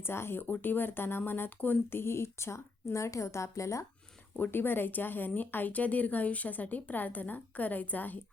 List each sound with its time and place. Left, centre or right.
0.0 s speech: left
2.0 s a woman's voice: left
4.5 s a woman's voice: left